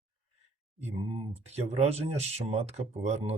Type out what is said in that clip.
І таке враження, що матка повернута.